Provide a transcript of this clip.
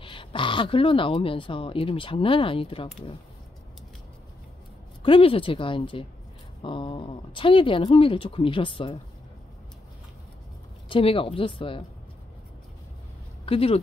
막 흘러나오면서 이름이 장난 아니더라고요. 그러면서 제가 이제 창에 대한 흥미를 조금 잃었어요. 재미가 없었어요. 그 뒤로.